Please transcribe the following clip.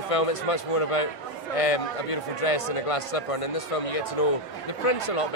Film, it's much more about a beautiful dress and a glass slipper, and in this film you get to know the prince a lot.